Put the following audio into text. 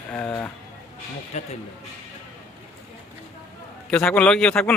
মুখটা তুললো। কেউ থাকবেন লগে? কেউ থাকবেন?